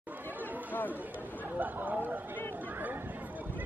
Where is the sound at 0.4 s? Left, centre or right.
Right.